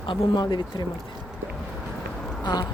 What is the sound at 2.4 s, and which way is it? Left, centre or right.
Speech, left.